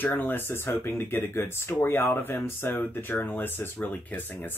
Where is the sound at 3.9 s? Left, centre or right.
Left.